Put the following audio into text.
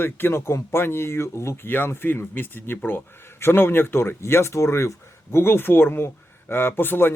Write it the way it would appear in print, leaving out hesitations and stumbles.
Кінокомпанією Лук'ян Фільм в місті Дніпро. Шановні актори, я створив Google форму, посилання.